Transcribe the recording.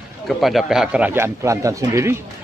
Kepada pihak kerajaan Kelantan sendiri.